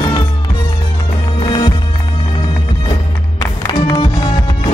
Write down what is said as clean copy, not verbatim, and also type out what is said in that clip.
(no speech)